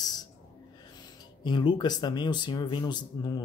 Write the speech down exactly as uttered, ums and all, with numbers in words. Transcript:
Em Lucas também o Senhor vem nos,